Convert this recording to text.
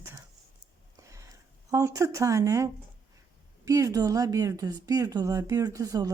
6 tane bir dola bir düz, bir dola bir düz.